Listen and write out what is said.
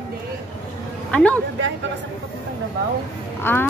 Ano? Biyahe pa kasi ako papuntang Davao. Ah.